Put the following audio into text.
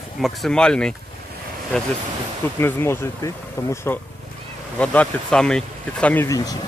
Максимальний. Я здесь тут не зможу йти, тому що вода під самі вінчики.